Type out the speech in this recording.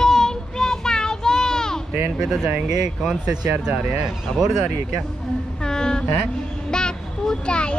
Train पे तो जाएंगे। कौन से शहर जा रहे हैं? अबोहर जा रही है क्या? हाँ। हैं?